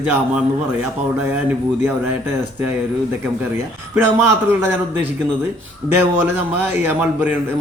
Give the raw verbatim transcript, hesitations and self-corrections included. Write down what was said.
ജാമാണെന്ന് പറയാം. അപ്പോൾ അവിടെ അനുഭൂതി, അവരുടെ ടേസ്റ്റ് ആയ ഒരു ഇതൊക്കെ നമുക്കറിയാം. പിന്നെ അത് മാത്രമല്ല ഞാൻ ഉദ്ദേശിക്കുന്നത്, ഇതേപോലെ നമ്മ ഈ മൾബറി.